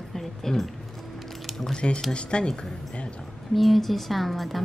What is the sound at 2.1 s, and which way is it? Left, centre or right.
Speech, left.